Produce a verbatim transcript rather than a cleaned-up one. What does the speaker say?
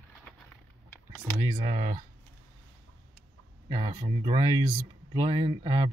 So these are uh, from Gray's Brand, uh,